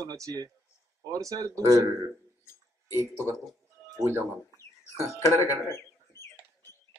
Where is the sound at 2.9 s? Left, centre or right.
Right.